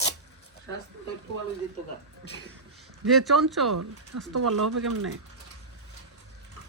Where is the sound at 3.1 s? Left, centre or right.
Centre.